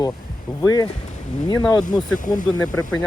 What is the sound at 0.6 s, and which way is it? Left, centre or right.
Speech, centre.